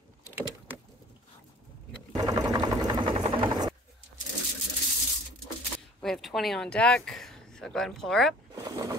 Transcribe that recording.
We have 20 on deck, so go ahead and pull her up.